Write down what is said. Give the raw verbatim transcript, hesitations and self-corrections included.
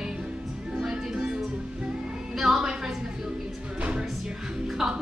Went into, and then all my friends in the Philippines were first year college.